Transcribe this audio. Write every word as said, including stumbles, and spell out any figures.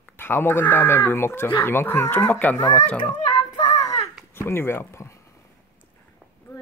다 먹은 다음에 물 먹자. 이만큼 좀밖에 안 남았잖아. 손이 왜 아파?